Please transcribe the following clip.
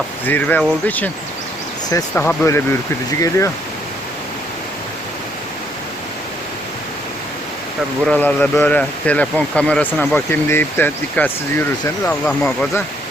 Zirve olduğu için ses daha böyle bir ürkütücü geliyor. Tabi buralarda böyle telefon kamerasına bakayım deyip de dikkatsiz yürürseniz Allah muhafaza.